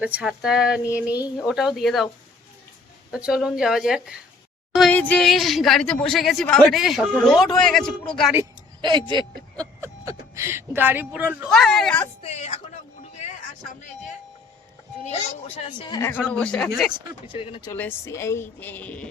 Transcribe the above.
ছাতা নিয়ে নিই, ওটাও দিয়ে দাও। তো চলুন যাওয়া যাক। তো এই যে গাড়িতে বসে গেছি, বাবারে লোড হয়ে গেছে পুরো গাড়ি। এই যে গাড়ি পুরো আসতে এখনো উঠবে। আর সামনে এই যে জুনিয়র বাবু বসে আছে, এখনো বসে আছে। পিছনে এখানে চলে এসেছি। এই যে।